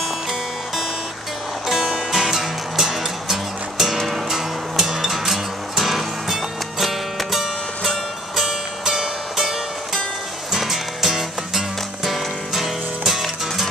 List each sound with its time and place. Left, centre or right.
1.7 s music: centre